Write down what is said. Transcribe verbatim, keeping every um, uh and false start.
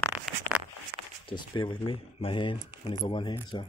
Just bear with me, my hand, only got one hand, so.